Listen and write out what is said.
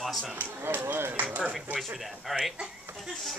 Awesome. All right. You have a perfect voice for that. All right.